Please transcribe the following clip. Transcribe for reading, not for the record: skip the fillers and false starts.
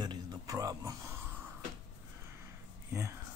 That is the problem. Yeah.